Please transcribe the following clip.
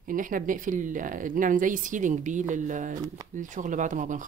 ان إحنا بنقفل، بنعمل زي sealing بيه للشغل بعد ما بنخلص.